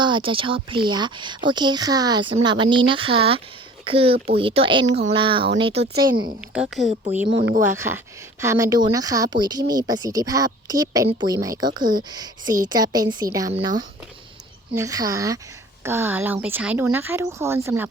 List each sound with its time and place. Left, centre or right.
0.0 s speech: right
6.5 s speech: centre
7.3 s speech: right
7.8 s a woman's voice: centre